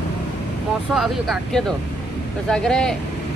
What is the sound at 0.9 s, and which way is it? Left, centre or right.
Speech, centre.